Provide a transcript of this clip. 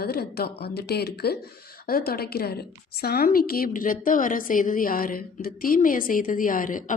ரத்தம் வந்துட்டே இருக்கு. அதை தொடக்கிறாரு. சாமிக்கு இப்படி ரத்தம் வர செய்தது யாரு? இந்த தீமையை செய்தது யாரு?